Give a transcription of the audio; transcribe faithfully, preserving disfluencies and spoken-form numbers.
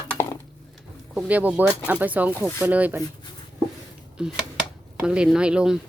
คกเดียวบ่เบิดเอาไปสองคกไปเลยบัดนี้ อืม มักเล่นน้อยลง